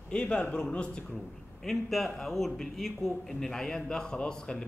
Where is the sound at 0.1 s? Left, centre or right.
Centre.